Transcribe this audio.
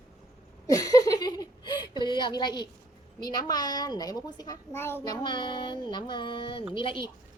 เกลือ มีอะไรอีก มีน้ำมัน ไหนมาพูดสิคะ ไม่ น้ำมัน น้ำมัน มีอะไรอีก